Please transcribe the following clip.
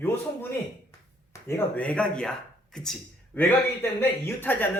요 선분이 얘가 외곽이야. 그치? 외곽이기 때문에 이웃하지 않는.